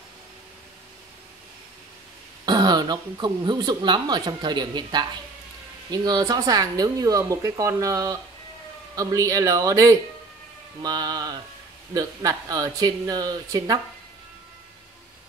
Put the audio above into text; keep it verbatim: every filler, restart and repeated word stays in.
Nó cũng không hữu dụng lắm ở trong thời điểm hiện tại. Nhưng uh, rõ ràng nếu như một cái con uh, âm ly lờ o đê mà được đặt ở trên uh, trên nóc.